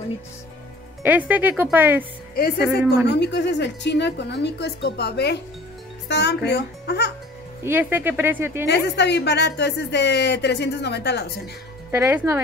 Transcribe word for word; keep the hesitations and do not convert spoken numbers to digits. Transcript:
Bonitos. ¿Este qué copa es? Ese es económico, ese es el chino económico, es copa B. Está okay. Amplio. Ajá. ¿Y este qué precio tiene? Ese está bien barato, ese es de trescientos noventa la docena. trescientos noventa.